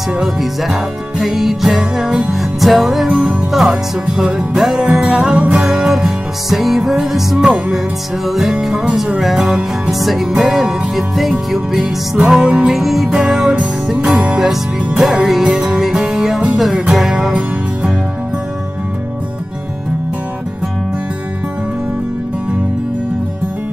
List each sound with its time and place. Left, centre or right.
0.2 s music: centre
3.1 s music: centre
14.0 s music: centre
14.4 s music: centre